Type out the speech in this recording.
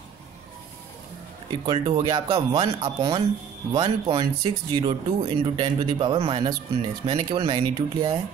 Equal to हो गया आपका 1 upon 1.602 into 10 to the power -19। मैंने केवल मैग्नीट्यूड लिया है।